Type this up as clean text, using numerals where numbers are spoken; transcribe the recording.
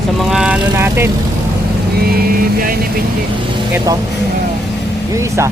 Sa mga ano natin. Si biyahe ni Benji. Ito. Yung isa.